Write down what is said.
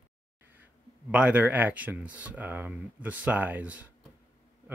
By their actions, the size.